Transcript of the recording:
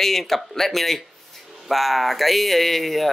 Cái cặp LED mini và cái.